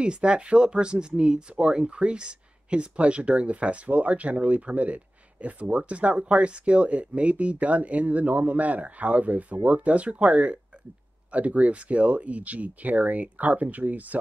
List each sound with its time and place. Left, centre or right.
0.0 s speech: centre